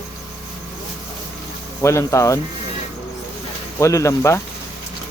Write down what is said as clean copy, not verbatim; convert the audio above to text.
8 taon? 8 lang ba?